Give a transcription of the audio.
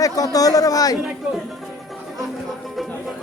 কত হলো রে ভাই?